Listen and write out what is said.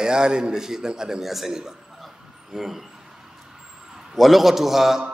Yaren da shi ɗan adam ya sani ba. Wa lughatuha.